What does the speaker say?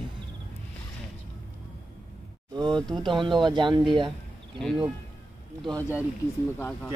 तो तू तो हम लोग जान दिया कि हम लोग 2021 में का का।